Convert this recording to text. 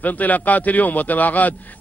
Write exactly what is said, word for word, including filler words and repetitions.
في انطلاقات اليوم وانطلاقات.